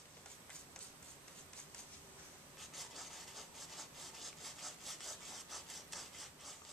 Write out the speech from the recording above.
(no speech)